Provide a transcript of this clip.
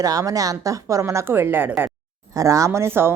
రాముని అంతఃపురమునకు వెళ్ళాడు. రాముని.